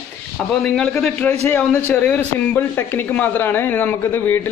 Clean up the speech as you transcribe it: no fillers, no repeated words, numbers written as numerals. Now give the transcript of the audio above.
അപ്പോൾ നിങ്ങൾക്കിത് ട്രൈ ചെയ്യാവുന്ന ചെറിയൊരു സിമ്പിൾ ടെക്നിക്ക് മാത്രമാണ്. ഇനി നമുക്കിത് വീട്ടിൽ